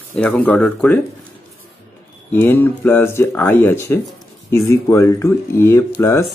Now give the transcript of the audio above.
এরকম dot dot করে N plus যে আই আছে is equal to A plus.